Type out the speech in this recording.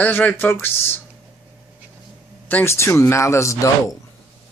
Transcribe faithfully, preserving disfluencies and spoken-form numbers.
That is right, folks. Thanks to Malice Doll.